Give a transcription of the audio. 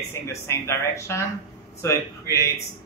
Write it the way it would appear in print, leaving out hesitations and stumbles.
Facing the same direction, so it creates